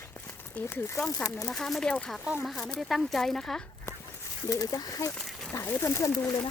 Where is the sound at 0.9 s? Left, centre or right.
Centre.